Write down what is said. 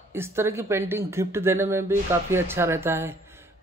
इस तरह की पेंटिंग गिफ्ट देने में भी काफ़ी अच्छा रहता है।